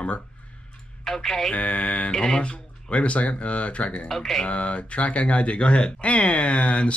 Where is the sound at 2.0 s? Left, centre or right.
Left.